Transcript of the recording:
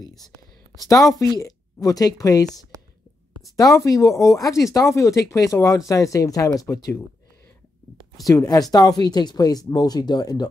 Starfleet will take place. Starfleet will take place around the same time as Splatoon. Soon, as Starfleet takes place mostly in the